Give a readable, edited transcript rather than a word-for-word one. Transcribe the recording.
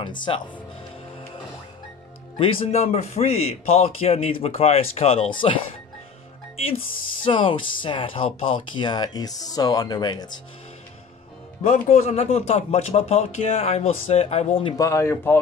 Itself. Reason number 3, Palkia requires cuddles. It's so sad how Palkia is so underrated. But of course, I'm not going to talk much about Palkia. I will say I will only buy your